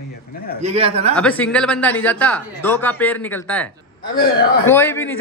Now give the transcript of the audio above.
ये गया था ना। अबे सिंगल बंदा नहीं जाता, दो का पेड़ निकलता है। अबे यार। कोई भी नहीं।